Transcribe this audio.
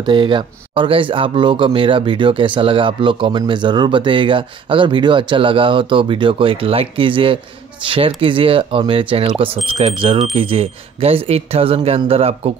बताइएगा। और गाइज आप लोगों को मेरा वीडियो कैसा लगा आप लोग कमेंट में ज़रूर बताइएगा। अगर वीडियो अच्छा लगा हो तो वीडियो को एक लाइक कीजिए, शेयर कीजिए और मेरे चैनल को सब्सक्राइब ज़रूर कीजिए। गाइज 8000 के अंदर आपको।